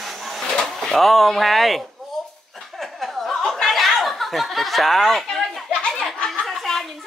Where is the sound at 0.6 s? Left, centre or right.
Centre.